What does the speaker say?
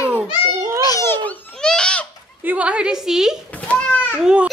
Whoa. You want her to see? Whoa.